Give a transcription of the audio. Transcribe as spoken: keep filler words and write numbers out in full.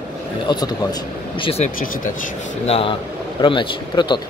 O co tu chodzi? Musicie sobie przeczytać na Romecie. Prototyp.